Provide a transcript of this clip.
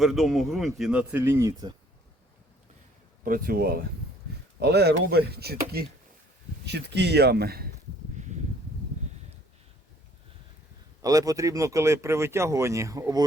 Твердому ґрунті на целініці працювали. Але робить чіткі, чіткі ями. Але потрібно, коли при витягуванні,